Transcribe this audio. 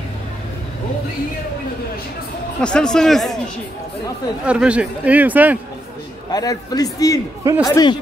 Nasılsınız? RPG. İyiyim, sen? أنا فلسطين. Filistin.